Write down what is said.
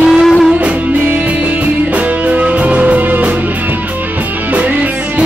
You and me alone. It's